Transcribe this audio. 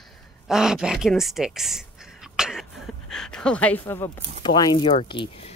Ah, back in the sticks. The life of a blind Yorkie.